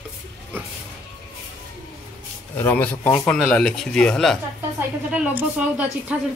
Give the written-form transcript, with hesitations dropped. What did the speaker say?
ରମେଶ କ'ଣ କ'ଣ ନେଲା ଲେଖିଦିଅ ହେଲା। ଚାରିଟା ସାଇକେଲ ଚାରିଟା ଲୋବ ସଉଦା ଚିଠା।